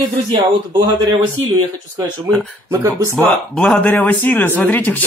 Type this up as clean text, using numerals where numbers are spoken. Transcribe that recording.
Друзья, вот благодаря Василию я хочу сказать, что мы как бы... Благодаря Василию, смотрите, к